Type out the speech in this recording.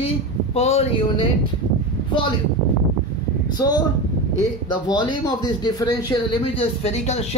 Per unit volume. So the volume of this differential element is spherical.